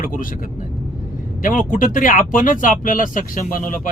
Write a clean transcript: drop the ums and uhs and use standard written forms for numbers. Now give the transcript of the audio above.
करू शकत नाहीत. त्यामुळे कुठंतरी आपणच आपल्याला सक्षम बनवलं पाहिजे.